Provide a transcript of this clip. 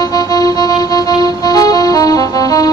(no speech)